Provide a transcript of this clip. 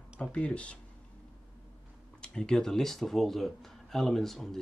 Papirus. You get a list of all the elements on